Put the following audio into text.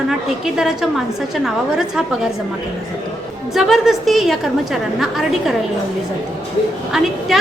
ठेकेदाराच्या माणसाच्या नावावरच हा पगार जमा केला जातो. जबरदस्ती या कर्मचाऱ्यांना RD करायला लावली जाते आणि त्या.